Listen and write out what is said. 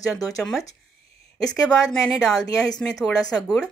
या 2 चम्मच। इसके बाद मैंने डाल दिया है इसमें थोड़ा सा गुड़।